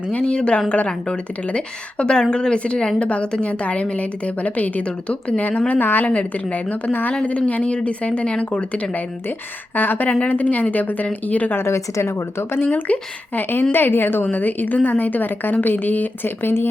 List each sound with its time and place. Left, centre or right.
0.1 s a woman's voice: left
6.1 s a woman's voice: left
7.2 s a woman's voice: left
9.7 s a woman's voice: left
11.5 s a woman's voice: left
12.4 s speech: left
12.6 s a woman's voice: left